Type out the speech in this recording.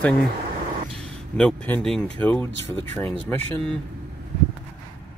No pending codes for the transmission.